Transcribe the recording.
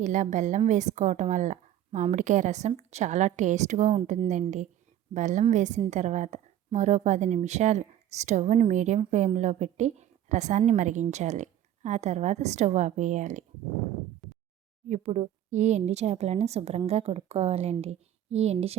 ఇలా బెల్లం వేసుకోవటం వల్ల మామిడికాయ రసం చాలా టేస్ట్గా ఉంటుందండి. బెల్లం వేసిన తర్వాత మరో 10 నిమిషాలు స్టవ్ని మీడియం ఫ్లేమ్లో పెట్టి రసాన్ని మరిగించాలి. ఆ తర్వాత స్టవ్ ఆపేయాలి. ఇప్పుడు ఈ ఎండి చేపలను శుభ్రంగా కడుక్కోవాలండి. ఈ ఎండి.